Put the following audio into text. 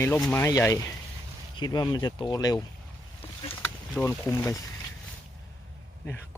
ร่มไม้ใหญ่ คิดว่ามันจะโตเร็ว โดนคุมไป เนี่ย